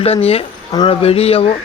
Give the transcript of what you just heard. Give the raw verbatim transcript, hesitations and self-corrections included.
নিয়ে আমরা বেরিয়ে যাব।